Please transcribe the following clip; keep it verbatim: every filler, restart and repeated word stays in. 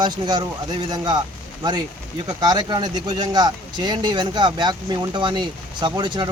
గారు అదేవిధంగా మరి ఈ యొక్క కార్యక్రమాన్ని దిగ్విజయంగా చేయండి, వెనుక బ్యాక్ మేము ఉంటామని సపోర్ట్ ఇచ్చిన.